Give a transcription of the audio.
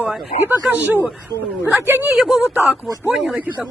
И покажу. Протяни его вот так вот, понял, эти.